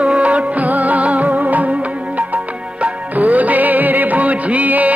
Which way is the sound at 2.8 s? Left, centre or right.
Right.